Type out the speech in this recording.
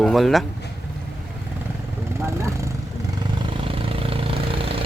Tumal na. Tumal na.